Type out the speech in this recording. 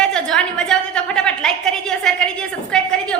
જો જોવાની મજા આવતી તો ફટાફટ લાઈક કરી દો, શેર કરી દો, સબસ્ક્રાઇબ કરી દો.